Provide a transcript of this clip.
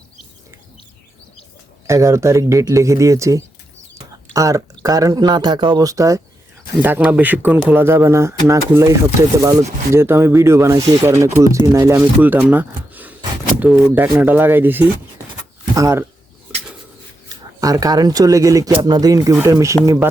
11 তারিখ ডেট লিখে দিয়েছি। আর কারেন্ট না থাকা অবস্থায় ঢাকনা বেশিক্ষণ খোলা যাবে না, না খুললেই সবচাইতে ভালো। যেহেতু আমি ভিডিও বানাইছি এই কারণে খুলছি, নাইলে আমি খুলতাম না। তো ঢাকনাটা লাগাই দিছি। আর কারেন্ট চলে গেলে কি আপনাদের ইনকিউবেটর মেশিনে?